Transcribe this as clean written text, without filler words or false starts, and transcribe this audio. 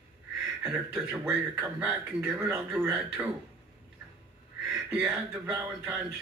And if there's a way to come back and give it, I'll do that too. Do you have the Valentine's